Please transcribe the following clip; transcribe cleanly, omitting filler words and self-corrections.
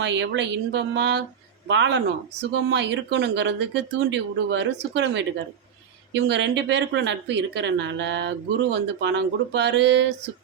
எவ்வளோ இன்பமாக வாழணும், சுகமாக இருக்கணுங்கிறதுக்கு தூண்டி விடுவார் சுக்கிரமேட்டுக்கார். இவங்க ரெண்டு பேருக்குள்ள நட்பு இருக்கிறனால குரு வந்து பணம் கொடுப்பாரு.